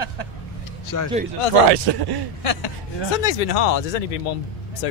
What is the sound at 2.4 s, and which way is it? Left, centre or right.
Speech, left.